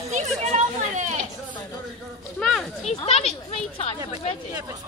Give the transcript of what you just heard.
You can get on with it. Man, he's done it 3 times already.